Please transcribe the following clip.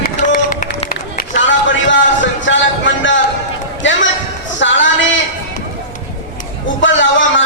મિત્રો, શાળા પરિવાર, સંચાલક મંડળ તેમજ શાળાને ઉપર લાવવા.